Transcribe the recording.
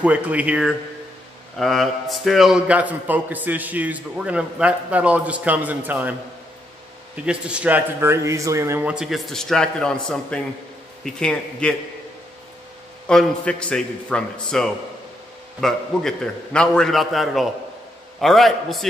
Quickly here. Still got some focus issues, but we're gonna, that all just comes in time. He gets distracted very easily, and then once he gets distracted on something, he can't get unfixated from it. So, but we'll get there. Not worried about that at all. All right, we'll see you.